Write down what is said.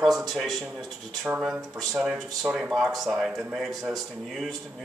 Presentation is to determine the percentage of sodium oxide that may exist in used and new